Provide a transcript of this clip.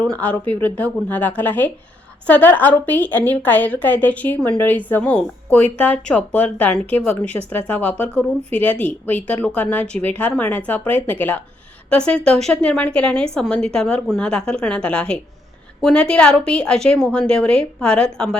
आरोपीविरुद्ध गुन्हा दाखल आहे. सदर आरोपी यांनी गैरकायद्याची मंडळी जमवून कोयता, चॉपर, दांडके व अग्निशस्त्राचा वापर करून फिर्यादी व इतर लोकांना जीवेठार मारण्याचा प्रयत्न केला. तसेच दहशत निर्माण केल्याने संबंधितांवर गुन्हा दाखल करण्यात आला आहे. गुन्ह्यातील आरोपी अजय मोहन देवरे, भारत अंबा.